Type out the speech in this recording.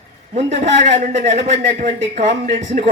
ముందు భాగా నుండి నిలబడినటువంటి కామ్రేడ్స్ని.